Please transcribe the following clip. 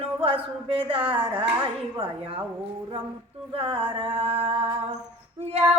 ಸುಬೇದಾರ, ಇವ ಯಾವೂರ ಮುತ್ತುಗಾರ. ಯಾವ.